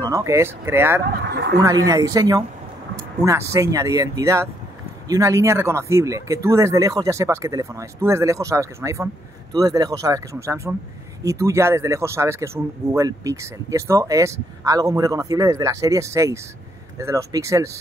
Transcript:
¿No? Que es crear una línea de diseño, una seña de identidad y una línea reconocible, que tú desde lejos ya sepas qué teléfono es. Tú desde lejos sabes que es un iPhone, tú desde lejos sabes que es un Samsung y tú ya desde lejos sabes que es un Google Pixel. Y esto es algo muy reconocible desde la serie 6, desde los Pixel.